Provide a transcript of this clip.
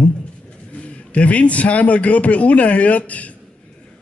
Der Winzheimer Gruppe Unerhört.